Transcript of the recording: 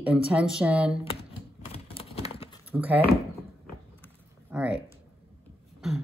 Intention. Okay. All right.